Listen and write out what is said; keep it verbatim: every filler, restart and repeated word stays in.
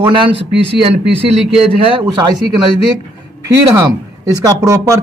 Components P C N P C leakage है उस आई सी के नज़दीक। फिर हम इसका प्रॉपर।